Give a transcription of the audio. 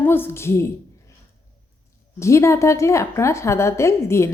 চামচ ঘি। ঘি না থাকলে আপনারা সাদা তেল দিয়ে।